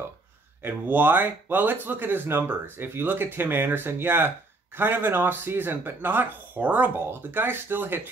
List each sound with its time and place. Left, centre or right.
0.6 s speech: right